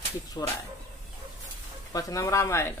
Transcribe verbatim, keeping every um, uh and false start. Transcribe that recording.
Fix हो रहा है, पाँच नंबरा में आएगा।